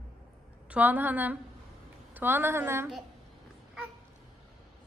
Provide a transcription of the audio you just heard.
Tuana Hanım. Tuana Hanım.